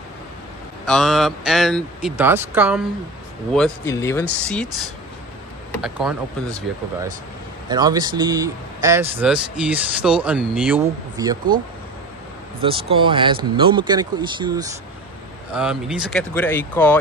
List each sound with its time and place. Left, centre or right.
0.8 s speech: centre
3.5 s speech: centre
7.7 s speech: centre
12.6 s speech: centre
15.5 s speech: centre